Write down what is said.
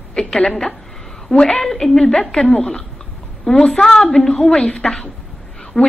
الكلام ده، وقال إن الباب كان مغلق وصعب إن هو يفتحه.